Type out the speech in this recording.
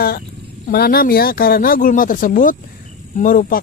menanam ya, karena gulma tersebut merupakan